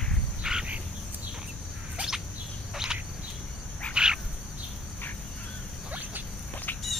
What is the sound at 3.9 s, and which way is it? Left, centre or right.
Frog, centre.